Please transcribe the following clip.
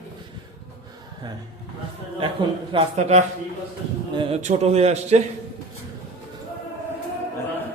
হ্যাঁ, এখন রাস্তাটা ছোট হয়ে আসছে।